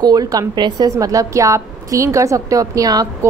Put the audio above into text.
Cold compresses, मतलब कि आप क्लीन कर सकते हो अपनी आँख को।